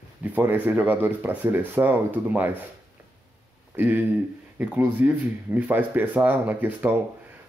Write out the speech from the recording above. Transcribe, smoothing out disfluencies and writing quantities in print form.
De fornecer jogadores para a seleção e tudo mais. E, inclusive, me faz pensar na questão.